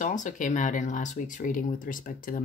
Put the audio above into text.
Also came out in last week's reading with respect to the